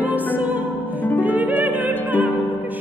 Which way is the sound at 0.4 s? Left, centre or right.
Right.